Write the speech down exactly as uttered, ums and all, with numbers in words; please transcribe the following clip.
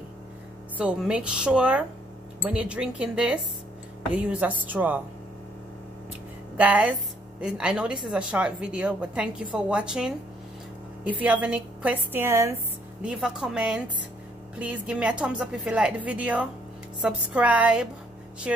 So make sure when you're drinking this, you use a straw. Guys, I know this is a short video, but thank you for watching. If you have any questions, leave a comment. Please give me a thumbs up if you like the video. Subscribe. Share.